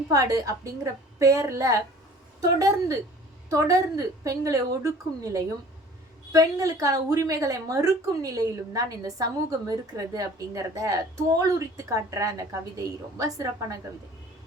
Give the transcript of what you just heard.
மேம்பாடு அப்படிங்கிற பேர்ல தொடர்ந்து தொடர்ந்து பெண்களை ஒடுக்கும் நிலையும் பெண்களுக்கான உரிமைகளை மறுக்கும் நிலையிலும் தான் இந்த சமூகம் இருக்கிறது அப்படிங்கிறத தோலுரித்து காட்டுற அந்த கவிதை ரொம்ப சிறப்பான கவிதை.